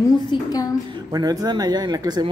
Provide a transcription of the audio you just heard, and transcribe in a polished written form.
Música. Bueno, ahorita están allá en la clase de